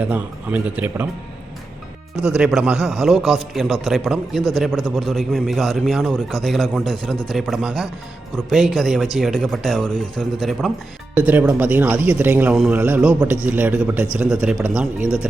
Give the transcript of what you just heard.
தான் அமைந்த திரைப்படம். அடுத்த திரைப்படமாக ஹலோ காஸ்ட் என்ற திரைப்படம். இந்த திரைப்படத்தை பொறுத்த வரைக்குமே மிக அருமையான ஒரு கதைகளை கொண்ட சிறந்த திரைப்படமாக ஒரு பேய் கதையை வச்சு எடுக்கப்பட்ட ஒரு சிறந்த திரைப்படம். இந்த திரைப்படம் பார்த்திங்கன்னா அதிக திரையங்களை ஒன்றும் இல்லை, லோ பட்ஜெட்டில் எடுக்கப்பட்ட சிறந்த திரைப்படம் தான் இந்த.